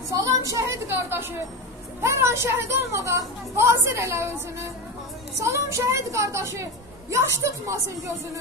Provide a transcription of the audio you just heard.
Salam şəhid qardaşı, hər an şəhid olmağa hazır elə özünü. Salam şəhid qardaşı, yaş tutmasın gözünü.